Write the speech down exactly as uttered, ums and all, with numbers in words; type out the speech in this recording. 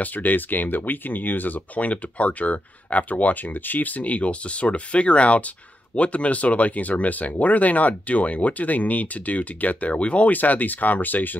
Yesterday's game that we can use as a point of departure after watching the Chiefs and Eagles to sort of figure out what the Minnesota Vikings are missing. What are they not doing? What do they need to do to get there? We've always had these conversations.